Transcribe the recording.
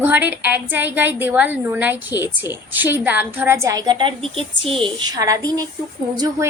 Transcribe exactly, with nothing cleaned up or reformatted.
ঘরের এক জায়গায় দেওয়াল নোনাই খেয়েছে। সেই দাগ ধরা জায়গাটার দিকে চেয়ে সারাদিন একটু কুঁজো হয়ে।